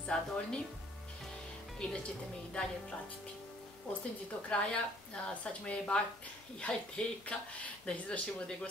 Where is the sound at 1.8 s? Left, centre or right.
Centre.